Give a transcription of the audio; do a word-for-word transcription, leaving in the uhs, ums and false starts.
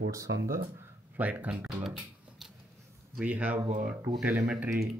Ports on the flight controller. We have uh, two telemetry.